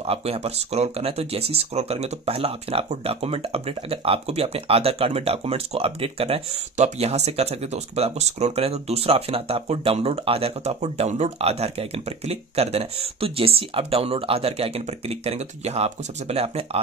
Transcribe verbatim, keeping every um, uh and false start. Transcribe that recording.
आपको यहाँ पर स्क्रॉल करना है। तो जैसे ही स्क्रॉल करेंगे तो पहला ऑप्शन आपको डॉक्यूमेंट अपडेट, अगर आपको भी अपने आधार कार्ड में डॉक्यूमेंट्स को अपडेट करना है तो आप यहाँ से कर सकते हैं। तो उसके बाद आपको स्क्रॉल करना है तो दूसरा ऑप्शन आता है आपको डाउनलोड आधार का, तो आपको डाउनलोड आधार के आइकन पर क्लिक कर देना है। तो जैसे ही आप डाउनलोड आधार के आइकन पर क्लिक करेंगे तो यहाँ आपको सबसे पहले अपने।